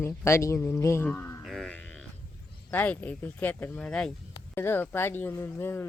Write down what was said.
પાડીઓને ભેહું પાઈ લઈ, પછી ખેતરમાં જાય. તો પાડીઓનું ભેહું.